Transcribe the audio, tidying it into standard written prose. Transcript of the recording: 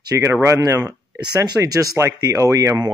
So you're going to run them essentially just like the OEM